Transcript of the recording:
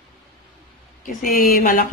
Kasi malaki.